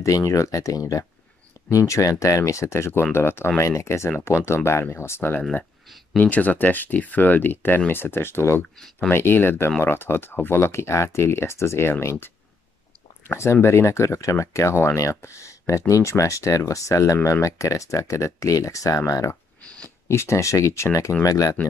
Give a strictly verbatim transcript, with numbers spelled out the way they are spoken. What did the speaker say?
Edényről edényre. Nincs olyan természetes gondolat, amelynek ezen a ponton bármi haszna lenne. Nincs az a testi, földi, természetes dolog, amely életben maradhat, ha valaki átéli ezt az élményt. Az emberének örökre meg kell halnia, mert nincs más terv a szellemmel megkeresztelkedett lélek számára. Isten segítsen nekünk meglátni.